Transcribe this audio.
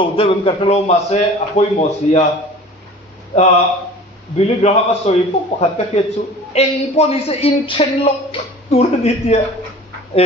Deuh em ka hrelo, mahse a pawimawh si a. Billy Graham a sawi bawk pakhat ka hriat chu, eng pawh ni se inthen loh tlat tur a ni tia.